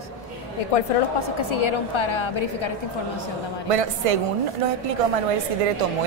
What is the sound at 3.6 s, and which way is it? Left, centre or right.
Speech, right.